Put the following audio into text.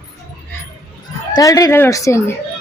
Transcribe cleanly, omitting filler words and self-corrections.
ತಳ್ರಿ, ಇದ್ರಲ್ಲಿ ಹೊಡ್ಸಿ ಹಂಗೆ.